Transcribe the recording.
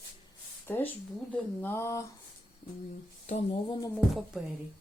Теж буде на тонованому папері.